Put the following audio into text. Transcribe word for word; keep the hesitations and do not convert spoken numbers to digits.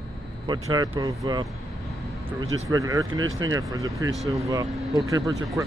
What type of, uh, if it was just regular air conditioning, if it was a piece of uh, low temperature equipment.